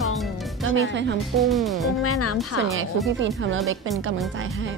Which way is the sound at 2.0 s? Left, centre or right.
Left.